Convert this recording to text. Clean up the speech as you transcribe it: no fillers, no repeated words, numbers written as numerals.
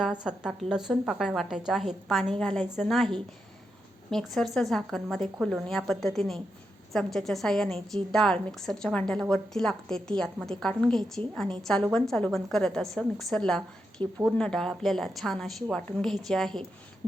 7-8 लसूण पाकळ्या वाटायच्या आहेत. पाणी घालायचं नाही. मिक्सरचं झाकणमध्ये खोलून या पद्धतीने चमच्याच्या साहाय्याने जी डाळ मिक्सरच्या भांड्याला वरती लागते ती आतमध्ये काढून घ्यायची आणि चालू बंद चालू बंद करत असं मिक्सरला ही पूर्ण डाळ आपल्याला छान अशी वाटून घ्यायची आहे.